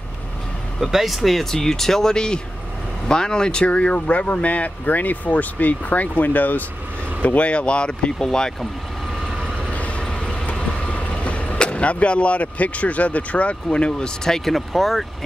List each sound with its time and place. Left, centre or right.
0.7 s speech: centre
2.1 s speech: left
7.3 s speech: left
9.7 s vehicle: left
11.5 s speech: left
14.5 s speech: centre